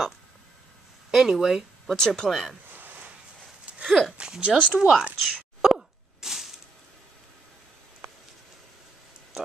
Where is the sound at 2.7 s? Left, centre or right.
Right.